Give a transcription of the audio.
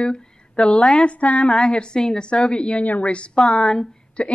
The last time I have seen the Soviet Union respond to